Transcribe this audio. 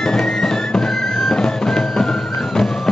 (no speech)